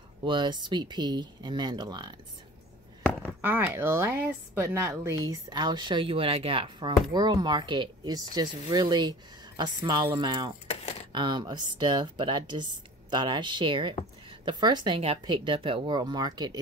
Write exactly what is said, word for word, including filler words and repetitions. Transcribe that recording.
Was sweet pea and dandelions. All right, last but not least, I'll show you what I got from World Market. It's just really a small amount um, of stuff, but I just thought I'd share it. The first thing I picked up at World Market